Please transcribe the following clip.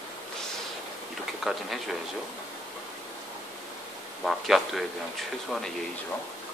이렇게까지는 해줘야죠. 마키아토에 대한 최소한의 예의죠.